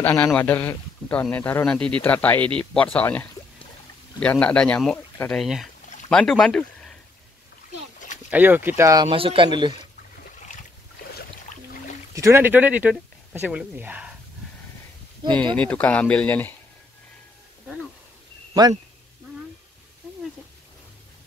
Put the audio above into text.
Anan wader ton taruh nanti di teratai di pot soalnya. Biar nggak ada nyamuk teratainya. Mantu, mantu. Ayo kita masukkan dulu. Dituna, dituna, dituna. Masih belum. Ya. Nih, ini tukang ambilnya nih. Man.